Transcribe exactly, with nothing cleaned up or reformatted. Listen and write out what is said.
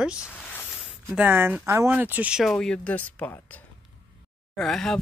Then I wanted to show you this pot. I have